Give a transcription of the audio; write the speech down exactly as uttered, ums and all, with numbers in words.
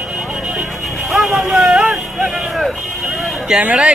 ক্যামেরায়।